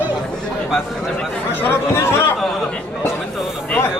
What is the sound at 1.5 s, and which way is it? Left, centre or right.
Speech, left.